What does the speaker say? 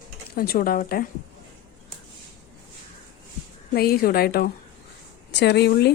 ഒന്ന് ചൂടാവട്ടെ. നെയ്യ് ചൂടായിട്ടോ. ചെറിയുള്ളി.